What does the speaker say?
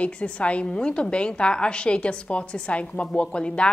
Que se saem muito bem, tá? Achei que as fotos se saem com uma boa qualidade.